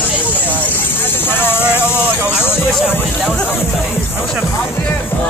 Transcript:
I really wish I went. That was so tight. I wish I.